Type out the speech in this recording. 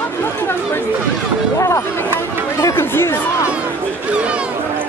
Yeah, they're confused.